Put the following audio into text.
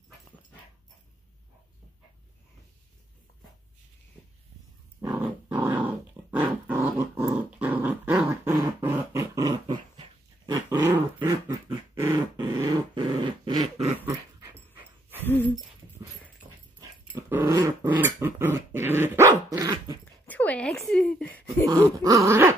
Twigs.